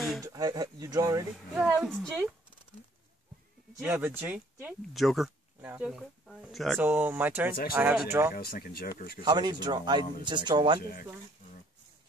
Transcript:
You draw already? You have J? You have a J? Joker. No. Joker? Oh, yeah. Jack. So my turn. I have It's actually a jack. to draw. I was thinking Jokers. How many draw? I just draw one? Just one.